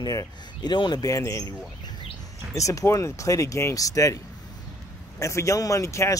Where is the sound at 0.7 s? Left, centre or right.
Left.